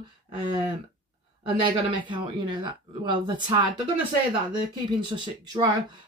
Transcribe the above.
And they're going to make out, you know, that, well, the tide. They're going to say that they're keeping Sussex royal.